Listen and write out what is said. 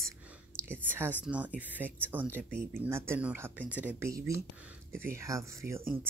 It has no effect on the baby. Nothing will happen to the baby if you have your.